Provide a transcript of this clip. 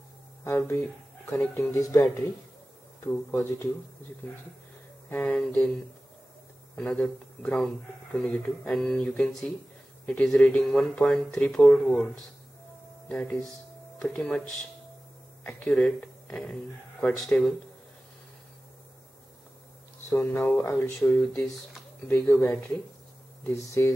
I'll be connecting this battery to positive, as you can see, and then another ground to negative, and you can see it is reading 1.34 volts. That is pretty much accurate and quite stable. So now I will show you this bigger battery. This is